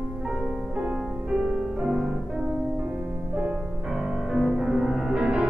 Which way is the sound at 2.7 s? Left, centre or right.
Centre.